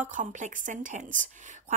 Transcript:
Complex sentence.